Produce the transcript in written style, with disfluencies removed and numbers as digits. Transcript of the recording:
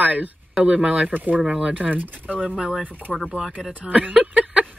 I live my life a quarter mile at a time. I live my life a quarter block at a time.